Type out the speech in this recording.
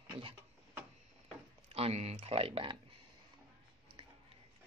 អញខ្លីបាទ។